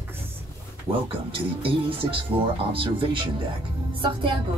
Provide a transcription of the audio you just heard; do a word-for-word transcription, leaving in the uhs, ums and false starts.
Welcome to the eighty-sixth floor observation deck. Sortez à gauche.